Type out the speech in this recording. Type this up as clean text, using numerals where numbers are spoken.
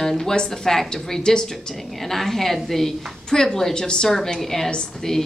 Was the fact of redistricting, and I had the privilege of serving as the